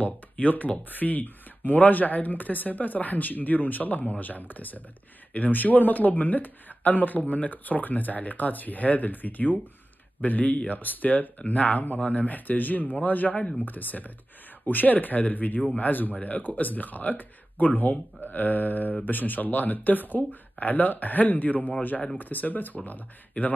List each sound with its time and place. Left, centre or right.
0.0 s speech: left